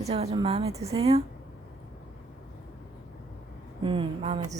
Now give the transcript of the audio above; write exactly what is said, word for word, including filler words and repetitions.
의자가 좀 마음에 드세요? 음, 마음에 드세요.